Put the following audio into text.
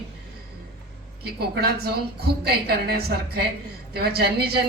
की कोकणात जाऊन खूप काही करण्यासारखं आहे. तेव्हा ज्यांनी ज्यांनी